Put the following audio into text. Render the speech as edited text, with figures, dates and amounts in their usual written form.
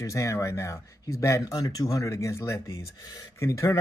Hand right now. He's batting under 200 against lefties. Can he turn